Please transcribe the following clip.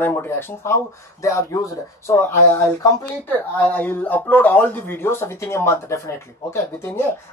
Reactions, how they are used. So I'll complete, I will upload all the videos within a month definitely. Okay, within a